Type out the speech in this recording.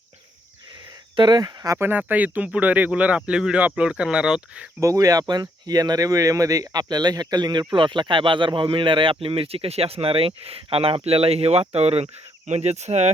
तर आपण आता इथून पुढं रेग्युलर आपले व्हिडिओ अपलोड करणार आहोत. बघूया आपण येणाऱ्या वेळेमध्ये आपल्याला ह्या कलिंगड प्लॉटला काय बाजारभाव मिळणार आहे, आपली मिरची कशी असणार आहे आणि आपल्याला हे वातावरण म्हणजेच.